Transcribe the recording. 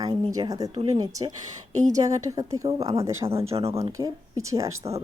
আইন নিজের হাতে তুলে নিচ্ছে, এই জায়গাটা থেকেও আমাদের সাধারণ জনগণকে পিছিয়ে আসতে হবে।